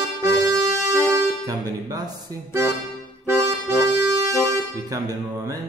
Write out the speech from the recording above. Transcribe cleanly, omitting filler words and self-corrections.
Cambiano i bassi, ricambiano nuovamente.